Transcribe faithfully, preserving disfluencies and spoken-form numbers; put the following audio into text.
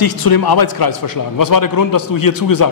Dich zu dem Arbeitskreis verschlagen? Was war der Grund, dass du hier zugesagt